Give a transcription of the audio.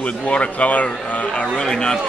With watercolor are really not